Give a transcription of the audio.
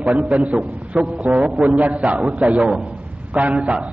ผลเป็นสุขสุขโขปุญญัสสะอุจโย การสะ